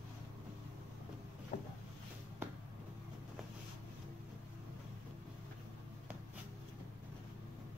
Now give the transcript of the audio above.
(no speech)